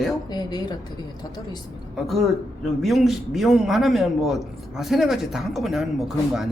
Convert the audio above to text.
네, 네일 아트 예, 다 따로 있습니다. 미용 하나면 뭐, 한 세네 가지 다 한꺼번에 하는 뭐 그런 거 아니에요?